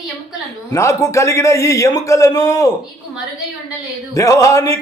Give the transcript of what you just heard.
ఎముకలను నాకు కలిగిన ఈ ఎముకలను నీకు మరుగై ఉండలేదు. దేవా, నీ.